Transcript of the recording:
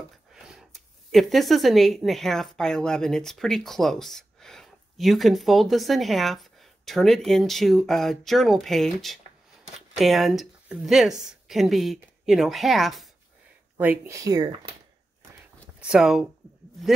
If this is an 8.5 by 11, it's pretty close. You can fold this in half, turn it into a journal page, and this can be, you know, half like here. So this